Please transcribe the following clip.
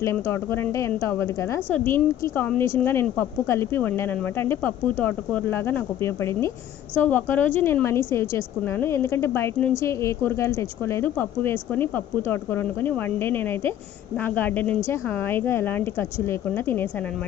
తోటకూర అంటే ఎంత అవ్వదు కదా. సో దీనికి కాంబినేషన్గా నేను పప్పు కలిపి వండాను అనమాట. అంటే పప్పు తోటకూర లాగా నాకు ఉపయోగపడింది. సో ఒకరోజు నేను మనీ సేవ్ చేసుకున్నాను, ఎందుకంటే బయట నుంచి ఏ కూరగాయలు తెచ్చుకోలేదు. పప్పు వేసుకొని పప్పు తోటకూర వండుకొని వన్ డే నేనైతే నా గార్డెన్ నుంచే హాయిగా ఎలాంటి ఖర్చు లేకుండా తినేసాను అనమాట.